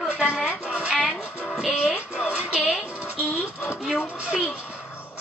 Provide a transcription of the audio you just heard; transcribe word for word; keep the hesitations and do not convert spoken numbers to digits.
होता है M A K E U P.